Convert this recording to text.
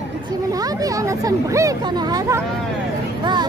انت من هذه أنا تنبغيك أنا هذا.